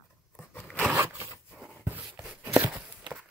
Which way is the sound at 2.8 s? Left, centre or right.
Centre.